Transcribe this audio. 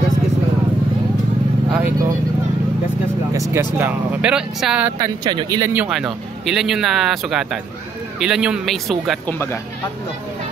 Gasgas lang. Ah, ito. Gasgas lang. Gasgas lang. Okay. Pero sa tansya nyo, ilan yung ano? Ilan yung nasugatan? Ilan yung may sugat, kumbaga? Tatlo.